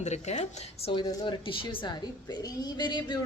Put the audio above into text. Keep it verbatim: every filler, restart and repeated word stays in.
வந்திருக்கேன். ஸோ இது வந்து ஒரு tissue saree, very very beautiful.